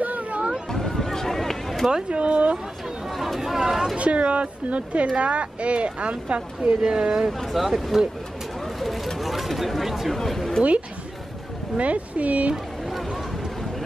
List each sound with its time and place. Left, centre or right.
0.0 s a sound: right
0.7 s a sound: centre
1.9 s speech: right
3.1 s chatter: centre
3.3 s speech: centre
4.0 s a woman's voice: right
6.8 s speech: right
7.3 s speech: centre
8.6 s vehicle: centre
9.2 s a sound: centre
10.1 s speech: centre
11.7 s a woman's voice: right